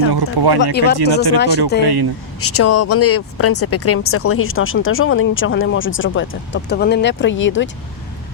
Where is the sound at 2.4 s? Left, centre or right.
Left.